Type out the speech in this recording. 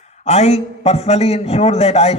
I personally ensure that I